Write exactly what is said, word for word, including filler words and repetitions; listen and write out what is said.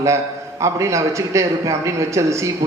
இல்லை அப்படின்னு நான் வச்சுக்கிட்டே இருப்பேன் அப்படின்னு வச்சு அது சீ.